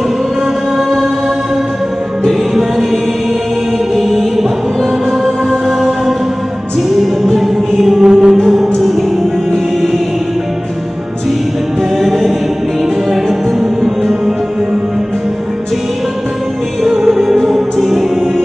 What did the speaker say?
தேவனே நீர் வல்லவர், ஜீவன் தண்ணீரோடு ஊற்றினே, ஜீவன் பெற என்னை நடத்தும். ஜீவன் தண்ணீரோடு ஊற்றினே.